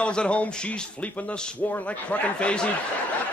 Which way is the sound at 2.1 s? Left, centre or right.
Left.